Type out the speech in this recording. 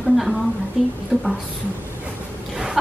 Aku nggak mau, berarti itu palsu.